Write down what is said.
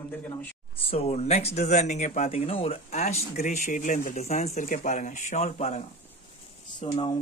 வந்திருக்கு நம்ம. So next design நீங்கள் பார்த்தீங்கன்னா ஒரு ஆஷ் கிரே ஷேடில் இந்த டிசைன்ஸ் இருக்கே பாருங்க. ஷால் பாருங்க. ஸோ நான்.